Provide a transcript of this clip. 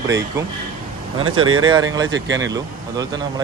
ബ്രേക്കും അങ്ങനെ ചെറിയ ചെറിയ കാര്യങ്ങളെ ചെക്ക് ചെയ്യാനുള്ളൂ. അതുപോലെ തന്നെ നമ്മളെ.